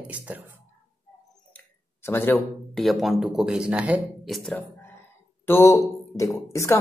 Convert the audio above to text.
इस तरफ, समझ रहे हो, t/2 को भेजना है इस तरफ। तो देखो इसका।